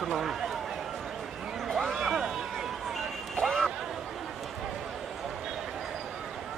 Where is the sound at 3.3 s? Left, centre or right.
Centre.